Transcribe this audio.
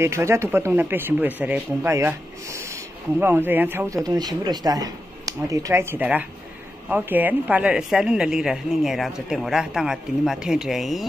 གྲོ་ཇ་ཐུག་པ་བཏུང་ན་དཔེ་ཞིམ་པོ་ཡོད་ས་རེད། དགུན་ཁ་ཡོད། དགུན་ཁ་འོང་ཚེ་ཡང་ཚ་བོ་ཚོ་བཏུང་ན་ཞིམ་པོ་རེད་ཤག་ད། འོ་དེ་ཊ་རའི་བྱེད་ད་ར། ཨོ་ཁེ། ཨ་ནི་པར་ལར་སེ་ལུན་ལ་སླེབས་ར་ནི་ངས་རང་ཚོ་བསྟན་འོ་ར། ད་ང་དེ་ནི་མ་ཐོན་འགྲོ་ཡིན།